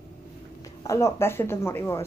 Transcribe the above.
A lot better than what it was.